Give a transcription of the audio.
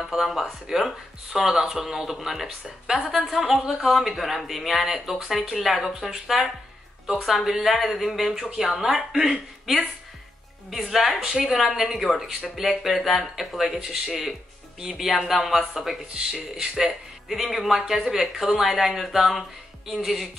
Falan bahsediyorum. Sonradan sonradan oldu bunların hepsi. Ben zaten tam ortada kalan bir dönemdeyim. Yani 92'liler, 93'ler, 91'liler ne dediğimi benim çok iyi anlar. Bizler şey dönemlerini gördük. İşte BlackBerry'den Apple'a geçişi, BBM'den WhatsApp'a geçişi, işte dediğim gibi makyajda bile kalın eyeliner'dan incecik.